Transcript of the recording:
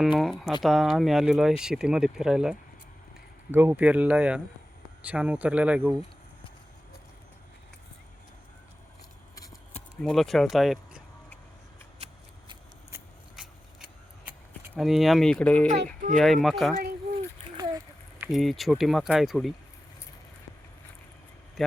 आता आम्ही आलेलो आहे शेतीमध्ये फिरायला. गहू पेरलेला आहे हा. छान उतरलेला आहे गहू. मुलं खेळत आहेत आणि आम्ही इकडे हे आहे मका, ही छोटी मका आहे थोडी. त्या.